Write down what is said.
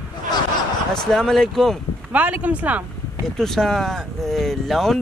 السلام علیکم۔ وعلیکم السلام۔ ایہہ تساں لون